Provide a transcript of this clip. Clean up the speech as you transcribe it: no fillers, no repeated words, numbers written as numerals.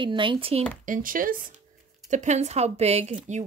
19 inches. Depends how big you